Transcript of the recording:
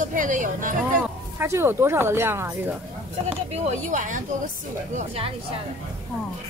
配的有呢。哦，它这个有多少的量啊？这个？这个就比我一碗要多个4、5个，家里下的。哦。